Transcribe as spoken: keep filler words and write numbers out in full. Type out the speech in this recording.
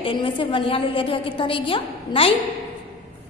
Ten में से one यहाँ ले लिया तो यहाँ कितना रह गया? नाइन।